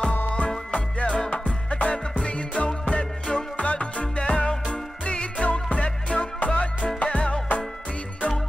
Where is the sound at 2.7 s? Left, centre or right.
Left.